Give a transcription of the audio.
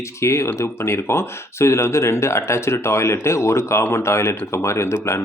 BHK வந்து பண்ணியிருக்கோம். So இதில் வந்து 2 அட்டாச்சு டாய்லெட்டு, ஒரு காமன் டாய்லெட் இருக்க மாதிரி வந்து பிளான்.